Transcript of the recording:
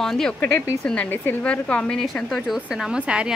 బాగుంది. ఒక్కటే పీస్ ఉందండి, సిల్వర్ కాంబినేషన్తో చూస్తున్నాము. శారీ.